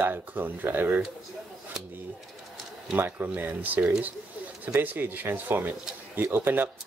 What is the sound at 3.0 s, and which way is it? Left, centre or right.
Speech, right.